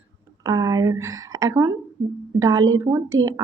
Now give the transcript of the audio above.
আর এখন ডালের মধ্যে।